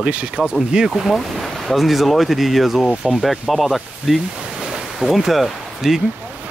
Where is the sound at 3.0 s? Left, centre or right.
Centre.